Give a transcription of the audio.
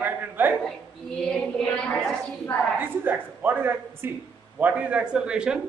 Divided by This is acceleration. What is, see, what is acceleration?